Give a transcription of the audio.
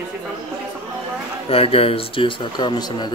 Alright guys, Jason call me, so I go.